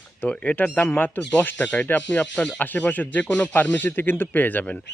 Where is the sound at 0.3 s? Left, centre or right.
Left.